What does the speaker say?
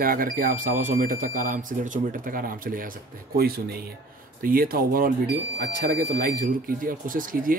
लगा करके आप 125 मीटर तक आराम से, 150 मीटर तक आराम से ले जा सकते हैं, कोई इशू नहीं है। तो ये था ओवरऑल वीडियो। अच्छा लगे तो लाइक ज़रूर कीजिए और कोशिश कीजिए।